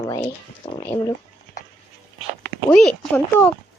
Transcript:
ไว้ตรงไหนไม่รู้ อุ้ยฝนตก